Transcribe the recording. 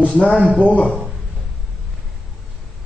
Познаем Бога.